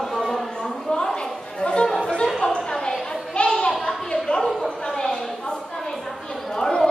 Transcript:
Bombónek. Pozor, pozor, koktavej. A kde je papír dolů, koktavej? Koktavej, papír dolů.